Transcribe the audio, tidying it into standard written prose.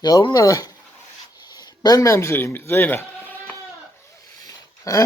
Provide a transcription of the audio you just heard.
Yavruları ben mi emzireyim Zeyna? He?